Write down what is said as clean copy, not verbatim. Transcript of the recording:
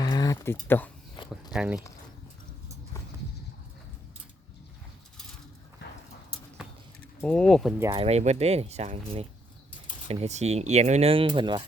ຕິດໂຕ ທາງນີ້. ໂອ້ เพิ่นย้ายไว้เบิดเด้นี่ ช่างนี่ เพิ่นเฮ็ดสิเอียงๆ หน่อยนึงเพิ่นว่า